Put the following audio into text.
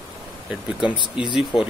It becomes easy for